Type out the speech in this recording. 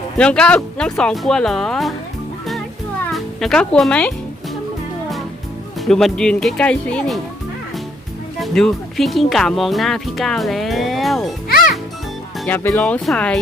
น้องก้าวน้องสองกลัวเหรอ น้องก้าวกลัวไหม ดูมันยืนใกล้ๆซินี่ ดูพี่กิ้งก่ามองหน้าพี่ก้าวแล้ว อย่าไปลองใส่